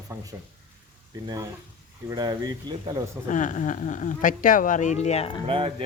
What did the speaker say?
Function. പിന്നെ ഇവിടെ വീട്ടിൽ തലേദിവസം പറ്റാവോ അറിയില്ല. നമ്മുടെ.